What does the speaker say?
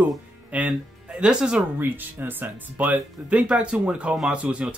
And this is a reach in a sense, but think back to when Kawamatsu was, you know,